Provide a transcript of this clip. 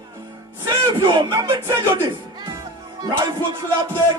See if you, let me tell you this. Rifle Club, they